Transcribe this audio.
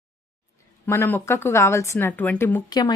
మన మొక్కకు కావలసినటువంటి ముఖ్యమైన